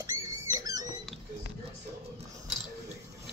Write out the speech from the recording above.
Is like gold because you're on sailboat now. Everything's.